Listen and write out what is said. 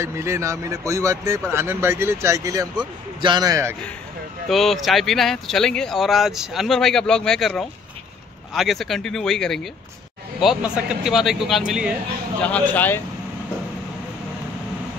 मिले ना मिले कोई बात नहीं, पर आनंद भाई के लिए चाय के लिए हमको जाना है आगे। तो चाय पीना है तो चलेंगे। और आज अनवर भाई का ब्लॉग मैं कर रहा हूँ, आगे से कंटिन्यू वही करेंगे। बहुत मशक्क़त के बाद एक दुकान मिली है जहाँ चाय।